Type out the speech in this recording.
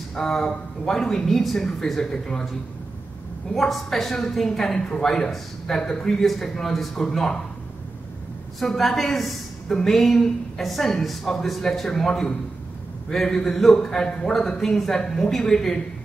Why do we need synchrophasor technology? What special thing can it provide us that the previous technologies could not? So that is the main essence of this lecture module, where we will look at what are the things that motivated